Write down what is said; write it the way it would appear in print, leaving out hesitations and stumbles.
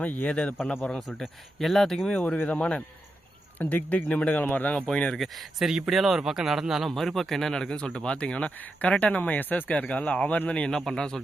ஏது எது பண்ண போகிறாங்கன்னு சொல்லிட்டு எல்லாத்துக்குமே ஒரு விதமான திக் திக் நிமிடங்கள் மாதிரி தாங்க போயின்னு இருக்குது. சரி, இப்படியெல்லாம் ஒரு பக்கம் நடந்தாலும் மறுபக்கம் என்ன நடக்குதுன்னு சொல்லிட்டு பார்த்தீங்கன்னா, கரெக்டாக நம்ம எஸ்எஸ்கே இருக்கார்ல, அவர் தான் என்ன பண்ணுறான்னு சொல்லிட்டு.